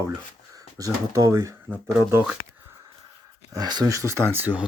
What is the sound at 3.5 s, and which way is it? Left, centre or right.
Speech, right.